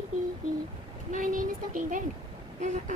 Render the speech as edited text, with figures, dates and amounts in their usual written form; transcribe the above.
My name is Ducky Greg.